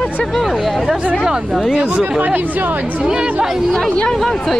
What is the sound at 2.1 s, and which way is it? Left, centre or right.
Speech, right.